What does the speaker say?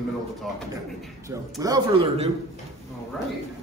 The middle of the talk. So without further ado. All right.